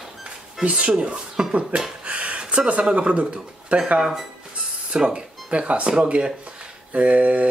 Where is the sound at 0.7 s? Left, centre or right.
Right.